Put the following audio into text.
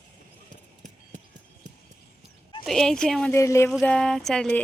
তো এই যে আমাদের লেবু গাছ, আর।